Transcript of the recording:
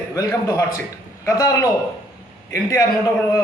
Welcome to hot seat. ఖతార్లో NTR 101